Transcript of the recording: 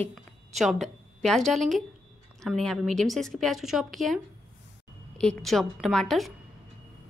एक चॉप्ड प्याज डालेंगे, हमने यहाँ पे मीडियम साइज़ के प्याज को चॉप किया है। एक चॉप्ड टमाटर।